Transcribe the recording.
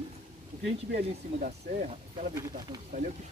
O que a gente vê ali em cima da serra, aquela vegetação que está ali, é o que